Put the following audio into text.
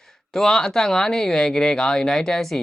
သူဟာအသက်5နှစ်အရွယ်ကတည်းက United ဆီ